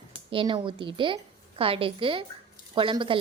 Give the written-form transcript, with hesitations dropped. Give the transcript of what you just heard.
எண்ணெய் ஊற்றிக்கிட்டு கடுகு, குழம்பு.